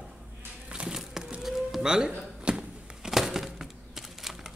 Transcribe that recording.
¿Vale?